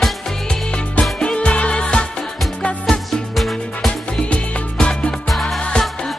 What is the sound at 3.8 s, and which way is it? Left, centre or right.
Music, left.